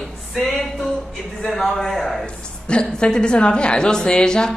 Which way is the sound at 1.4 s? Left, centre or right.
Centre.